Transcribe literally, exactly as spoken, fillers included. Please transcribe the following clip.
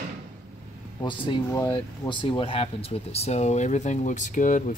We'll see what we'll see what happens with it. So everything looks good. We've